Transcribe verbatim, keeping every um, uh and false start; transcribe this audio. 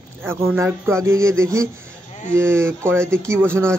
এখন আর একটু আগে গিয়ে দেখি যে কড়াইতে কি বসানো।